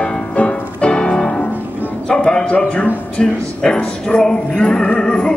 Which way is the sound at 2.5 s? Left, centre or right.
Left.